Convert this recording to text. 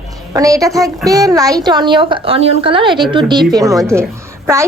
মানে এটা থাকবে light onion colour, এটা একটু ডিপ এর মধ্যে। প্রাইস।